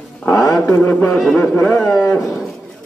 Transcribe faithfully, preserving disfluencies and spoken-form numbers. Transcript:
Akan lepas sebelas keras.